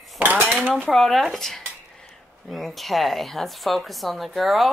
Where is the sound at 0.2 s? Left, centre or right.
Right.